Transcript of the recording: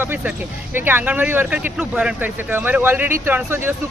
આપી શકે, કેમ કે આંગણવાડી વર્કર કેટલું ભરણ કરી શકે? અમારે ઓલરેડી 300 દિવસનું.